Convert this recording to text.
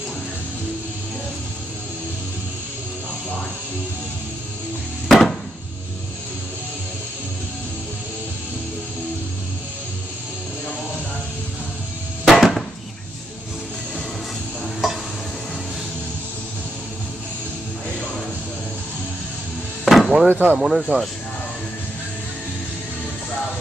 Yeah. I'm fine. I think I'm almost actually fat. I ate already today. One at a time, one at a time. No. Salad.